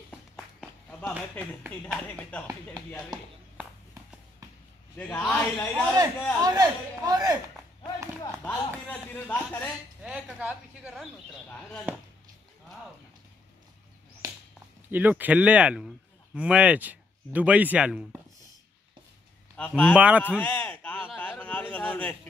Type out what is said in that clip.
अब हमें फेंक नहीं डाले मैं तो वहीं बिया रे। देख आ ही नहीं डाले गया। अरे अरे भाग तीर तीर भाग करे। ए काका पीछे कर रहा उतरा। कहां रन? ये लोग खेलने आलू मैच दुबई से आलू। मारत हूँ। कहां पैर मंगा लो।